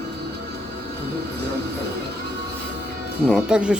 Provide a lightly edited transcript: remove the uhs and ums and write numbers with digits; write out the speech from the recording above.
No, także.